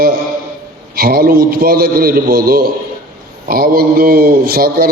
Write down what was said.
ಹಾಲು ಉತ್ಪಾದಕರಿರ್ಬೋದು, ಆ ಒಂದು ಸಹಕಾರ.